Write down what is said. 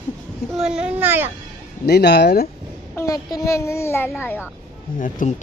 मैंने नहाया। नहीं नहाया ना? नहीं, तूने नहीं नहाया। हाँ, तुम।